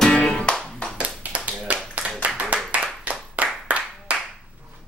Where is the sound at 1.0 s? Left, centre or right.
Right.